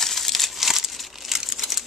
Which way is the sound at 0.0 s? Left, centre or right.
Centre.